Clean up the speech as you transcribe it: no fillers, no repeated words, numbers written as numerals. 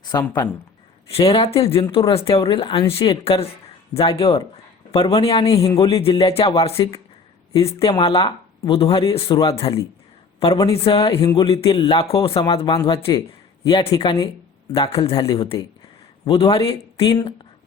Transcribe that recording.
संपन्न. शहरातील जिंतूर रस्त्यावरील 80 एकर जागेवर परभणी आणि हिंगोली जिल्ह्याच्या वार्षिक इज्तेमाला बुधवारी सुरुवात झाली. परभणीसह हिंगोलीतील लाखो समाजबांधवाचे या ठिकाणी दाखल झाले होते. बुधवारी 3.